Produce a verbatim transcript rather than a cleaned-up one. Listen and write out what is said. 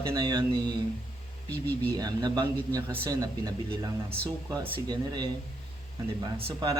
Na yon ni P B B M, nabanggit niya kasi na pinabili lang ng suka si Ganere, di ba? So parang